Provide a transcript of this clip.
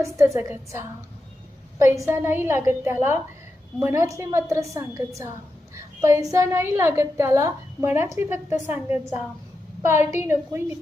मस्त जगत जा. पैसा नाही लागत त्याला, मनातले मात्र सांगत जा. पैसा नाही लागत त्याला, मनातले फक्त सांगत जा. पार्टी नकोय.